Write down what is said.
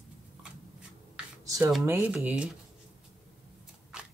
So maybe.